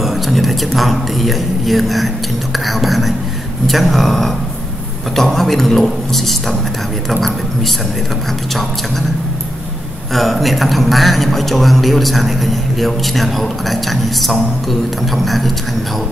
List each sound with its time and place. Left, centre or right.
0.0 s a man's voice: centre
10.1 s a man's voice: centre